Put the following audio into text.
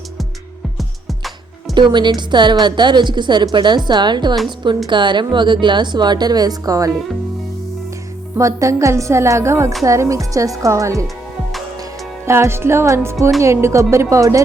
2 minutes తర్వాత రుచికి సరిపడా సాల్ట్, 1 స్పూన్ కారం, ఒక గ్లాస్ వాటర్ వేసుకోవాలి. మొత్తం కలిసేలాగా ఒకసారి మిక్స్ చేసుకోవాలి. లాస్ట్లో 1 స్పూన్ ఎండు కొబ్బరి పౌడర్.